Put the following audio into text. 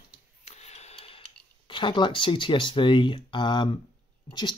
Cadillac CTS-V, just